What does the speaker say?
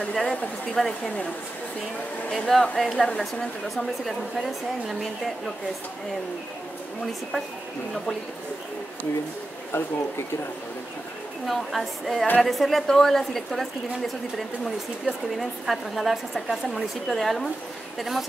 De perspectiva de género, ¿sí? Es la relación entre los hombres y las mujeres en el ambiente, lo que es el municipal, en lo político. Muy bien, ¿algo que quiera agregar? No, agradecerle a todas las directoras que vienen de esos diferentes municipios, que vienen a trasladarse hasta acá, al municipio de Álamos. Tenemos